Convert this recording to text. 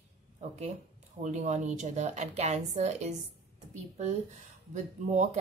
Okay, holding on each other. And Cancer is the people with more.